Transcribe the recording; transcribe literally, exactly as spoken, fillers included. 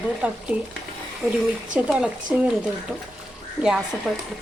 തട്ടി ഒരുമിച്ച് തിളച്ച് വെന്ത് കിട്ടും. ഗ്യാസ്.